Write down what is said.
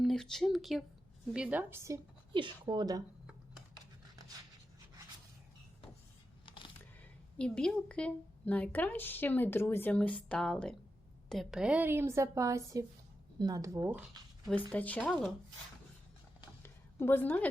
Вчинків біда всім і шкода. І білки найкращими друзями стали. Тепер їм запасів на двох вистачало. Бо знають.